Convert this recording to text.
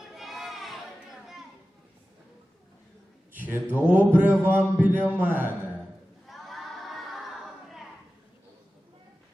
Чи добре вам біля мене?